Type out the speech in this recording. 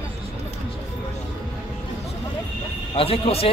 عايزين كرسي.